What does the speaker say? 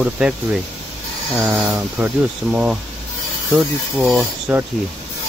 Factory produce more 34, 30.